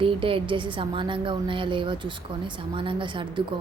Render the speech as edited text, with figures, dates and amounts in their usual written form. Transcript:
నీట్గా ఎడ్జెస్ సమానంగా ఉన్నాయా లేవా చూసుకొని సమానంగా సర్దుకోవాలి.